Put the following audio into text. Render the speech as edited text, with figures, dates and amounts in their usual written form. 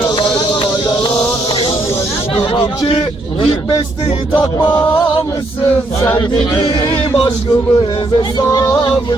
Duydum ki ilk besteyi takmamışsın. Sen benim aşkımı heves.